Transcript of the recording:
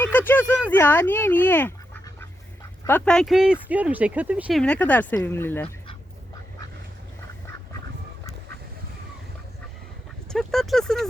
Kaçıyorsunuz ya? Niye niye? Bak ben köye istiyorum işte. Kötü bir şey mi? Ne kadar sevimliler. Çok tatlısınız.